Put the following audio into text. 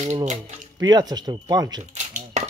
Ono, pijaca što je u Pančevu.